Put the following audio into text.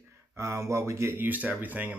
while we get used to everything.